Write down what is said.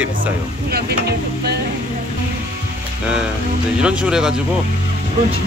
비싸요. 네, 이제 이런 식으로 해가지고.